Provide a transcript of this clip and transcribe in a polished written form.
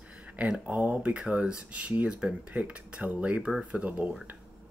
And all because she has been picked to labor for the Lord.